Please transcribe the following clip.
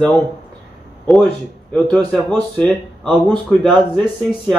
Hoje eu trouxe a você alguns cuidados essenciais.